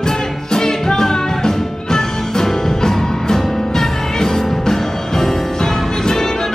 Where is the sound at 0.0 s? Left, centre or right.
Left.